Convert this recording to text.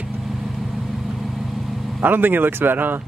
I don't think it looks bad, huh?